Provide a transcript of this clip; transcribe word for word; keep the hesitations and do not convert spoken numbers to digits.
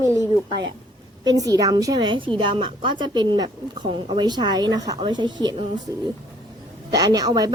มีรีวิวไปอ่ะ เป็นสีดำใช่ไหมสีดำอ่ะก็จะเป็นแบบของเอาไว้ใช้นะคะ เอาไว้ใช้เขียนหนังสือ แต่อันเนี้ยเอาไว้